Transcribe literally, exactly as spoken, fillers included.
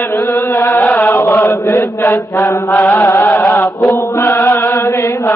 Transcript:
وابتسم. طوبى.